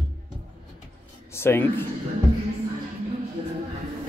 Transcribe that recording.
Sink.